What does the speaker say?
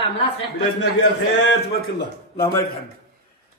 بلادنا فيها الخير تبارك الله، اللهم لك الحمد.